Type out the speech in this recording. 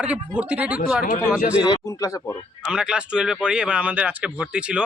আর কি ভর্তি রেট একটু আর কি কমাতে। কোন ক্লাসে পড়ো? আমরা ক্লাস 12-এ পড়ি। এবার আমাদের আজকে ভর্তি ছিল।